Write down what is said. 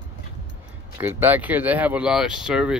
Because back here they have a lot of service.